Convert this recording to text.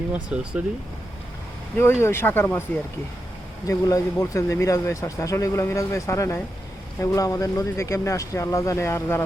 যে ওই শাখার মাছই আর কি, যেগুলো ওই যে বলছেন যে মিরাজ ভাই ছাড়ছে, আসলে এগুলো মিরাজ ভাই ছাড়ে নাই, এগুলো আমাদের নদীতে কেমনে আসছে আল্লাহ জানে, আর যারা।